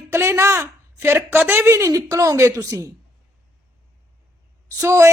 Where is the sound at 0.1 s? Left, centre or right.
Right.